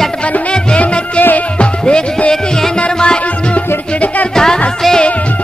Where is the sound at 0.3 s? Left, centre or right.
Left.